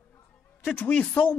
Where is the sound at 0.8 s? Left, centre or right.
Left.